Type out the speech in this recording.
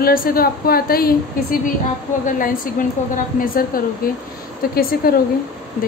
Ruler से तो आपको आता ही है, किसी भी आपको अगर लाइन सेगमेंट को अगर आप मेज़र करोगे तो कैसे करोगे?